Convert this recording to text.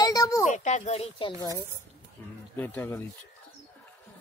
बेटा गाड़ी चलवा है। बेटा गाड़ी।